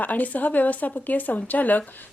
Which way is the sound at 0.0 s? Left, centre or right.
Left.